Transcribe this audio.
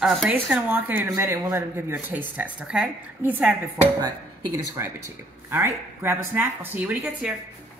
Bay's gonna walk in in a minute and we'll let him give you a taste test, okay? He's had it before, but he can describe it to you. All right, grab a snack. I'll see you when he gets here.